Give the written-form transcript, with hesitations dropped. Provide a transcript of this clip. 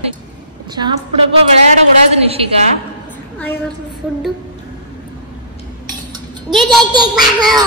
சாப்பிடப்போ விளையாடக்கூடாது நிஷிகா. I want food. You take my.